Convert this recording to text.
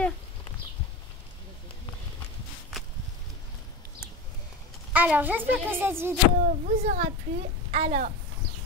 Alors, j'espère que cette vidéo vous aura plu. Alors,